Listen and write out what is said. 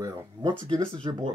Well. Once again, this is your boy.